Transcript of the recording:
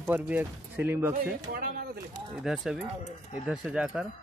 पर भी एक सीलिंग बॉक्स है, इधर से भी, इधर से जाकर।